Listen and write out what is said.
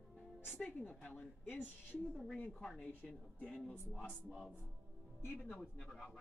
Speaking of Helen, is she the reincarnation of Daniel's lost love? Even though it's never outright